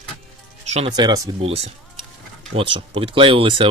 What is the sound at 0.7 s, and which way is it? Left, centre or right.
Speech, right.